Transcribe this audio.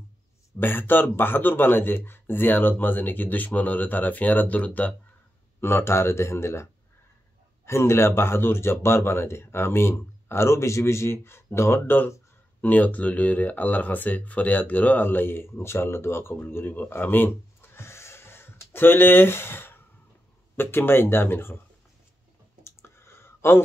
behétor bahádur banai de, ziyanot mazé niki ducmonoré tara fiñárar durudda no tháre de héndilla. Héndilla bahádur jabbar banai de. Amin. Aró beci beci dhoóñr dhoóñr niyot loi loiyóre Allar hañsé foriyad goró, Allaye incállah dua kobul goríbo. Amin. Tóile bekkún bái inde amin hoó.